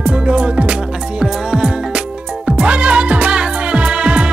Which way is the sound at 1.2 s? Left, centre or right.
Right.